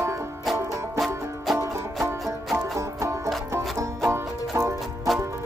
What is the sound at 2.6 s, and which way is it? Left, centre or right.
Music, right.